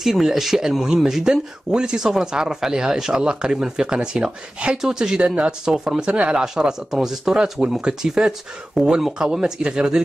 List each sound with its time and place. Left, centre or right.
0.0 s speech: centre